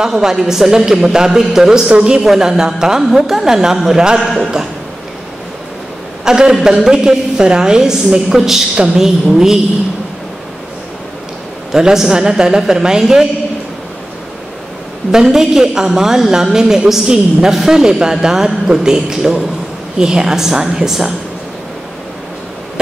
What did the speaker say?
अलैहि वसल्लम के मुताबिक दुरुस्त होगी, वो ना नाकाम होगा ना नामुराद होगा। अगर बंदे के फ़राइज़ में कुछ कमी हुई तो अल्लाह सुब्हानहू तआला फरमाएंगे बंदे के अमाल नामे में उसकी नफल इबादत को देख लो। यह है आसान हिसाब।